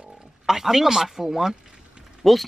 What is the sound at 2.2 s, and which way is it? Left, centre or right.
Speech, centre.